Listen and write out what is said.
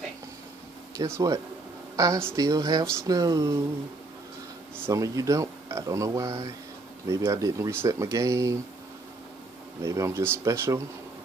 Guess what? I still have snow. Some of you don't. I don't know why. Maybe I didn't reset my game. Maybe I'm just special.